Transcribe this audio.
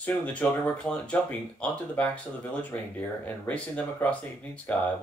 Soon the children were jumping onto the backs of the village reindeer and racing them across the evening sky.